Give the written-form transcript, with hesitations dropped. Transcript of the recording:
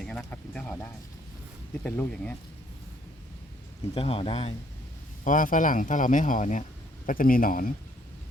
อย่างเงี้ยนะครับถึงจะห่อได้ ที่เป็นลูกอย่างเงี้ย ถึงจะห่อได้ เพราะว่าฝรั่งถ้าเราไม่ห่อเนี่ย ก็จะมีหนอน